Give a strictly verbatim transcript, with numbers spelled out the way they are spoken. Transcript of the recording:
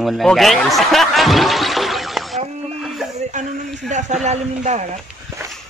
Okay. Ang ano ng isda sa lalim ng dagat.